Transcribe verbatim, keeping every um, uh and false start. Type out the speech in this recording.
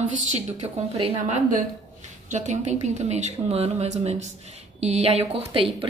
Um vestido que eu comprei na Madame. Já tem um tempinho também, acho que um ano mais ou menos. E aí eu cortei, porque